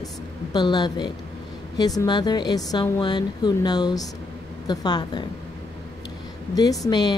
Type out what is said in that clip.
Beloved. His mother is someone who knows the Father. This man.